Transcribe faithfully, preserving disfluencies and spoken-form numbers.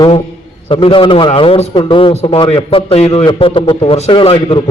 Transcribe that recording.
ಸಂವಿಧಾನವನ್ನು ಅಳವಡಿಸಿಕೊಂಡು ಸುಮಾರು ಎಪ್ಪತ್ತೈದು ಎಪ್ಪತ್ತೊಂಬತ್ತು ವರ್ಷಗಳಾಗಿದ್ದರು.